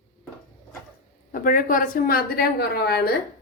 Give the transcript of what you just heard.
അപ്പോഴേ കുറച്ച് മധുരം കുറവാണ്.